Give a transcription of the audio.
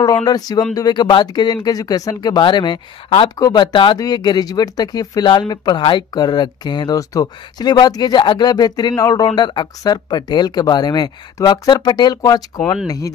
Allrounder Shivam Dubey के बात की जाए इनके एजुकेशन के बारे में आपको बता दूं ये ग्रेजुएट तक ही फिलहाल में पढ़ाई कर रखे हैं दोस्तों। चलिए बात की जाए अगला बेहतरीन ऑलराउंडर अक्षर पटेल के बारे में, तो अक्षर पटेल को आज कौन नहीं।